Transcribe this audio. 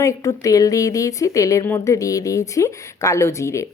একটু তেল দিয়ে দিয়েছি, তেলের মধ্যে দিয়ে দিয়েছি কালো জিরে।